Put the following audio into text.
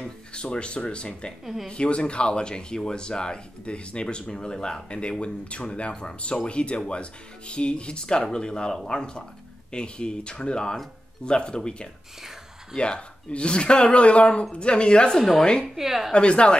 Sort of the same thing. He was in college and his neighbors were being really loud and they wouldn't tune it down for him. So what he did was he just got a really loud alarm clock and he turned it on, left for the weekend. Yeah, you just got a really alarm. I mean, that's annoying. Yeah. I mean, it's not like.